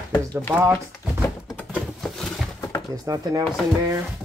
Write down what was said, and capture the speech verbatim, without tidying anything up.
There's the box. There's nothing else in there.